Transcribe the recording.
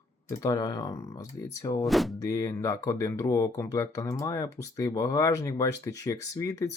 Деталь, здається, один. Так, один, другого комплекта немає. Пустий багажник, бачите, чек світиться.